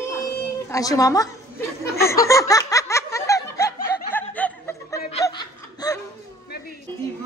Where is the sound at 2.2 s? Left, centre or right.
Centre.